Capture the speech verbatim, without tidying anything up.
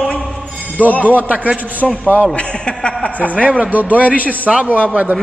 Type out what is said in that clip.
Dodô, atacante do São Paulo. Vocês lembram? Dodô e Aristizábal, rapaz, da